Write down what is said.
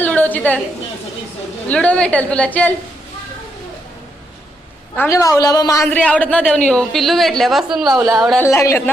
लुडोची तर लुडो भेटेल तुला, चल. आमच्या भाऊला बा मांजरी आवडत ना, देऊन हो पिल्लू भेटल्यापासून भाऊला आवडायला लागलेत ना.